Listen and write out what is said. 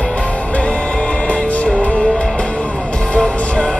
Make sure.